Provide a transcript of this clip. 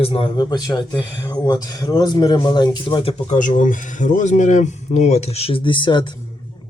Не знаю, вибачайте. От, розміри маленькі. Давайте покажу вам розміри. Ну от, 60.